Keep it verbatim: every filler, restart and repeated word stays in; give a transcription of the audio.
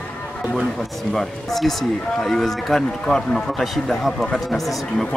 Boniface Simbali. Sisi haiwezekani tukawa tunapata shida hapa wakati na sisi tumekuwa.